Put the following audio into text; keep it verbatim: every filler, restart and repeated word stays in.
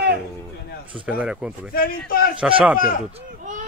Cu suspendarea contului. Și așa am pierdut.